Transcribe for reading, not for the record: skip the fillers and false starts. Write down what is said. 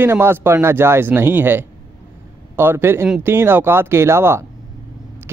नमाज पढ़ना जायज़ नहीं है। और फिर इन तीन औकात के अलावा।